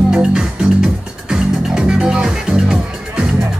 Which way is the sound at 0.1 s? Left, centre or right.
Centre.